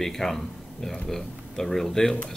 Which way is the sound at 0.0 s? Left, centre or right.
Centre.